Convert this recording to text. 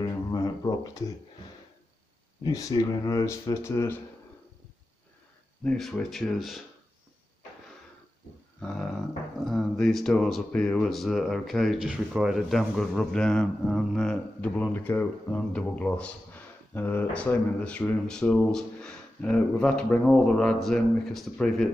Property. New ceiling rose fitted, new switches. And these doors up here was okay, just required a damn good rub down and double undercoat and double gloss. Same in this room, sills. We've had to bring all the rads in because the previous